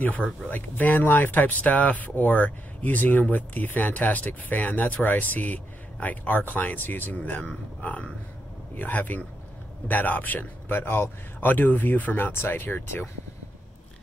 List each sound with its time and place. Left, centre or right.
0.0 s speech: left